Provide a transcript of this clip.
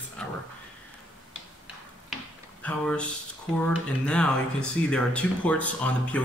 Our power cord, and now you can see there are two ports on the